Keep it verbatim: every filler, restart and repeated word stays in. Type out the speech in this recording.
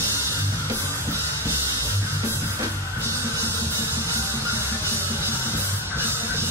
(no speech)